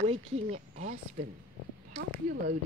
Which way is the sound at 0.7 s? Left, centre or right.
Right.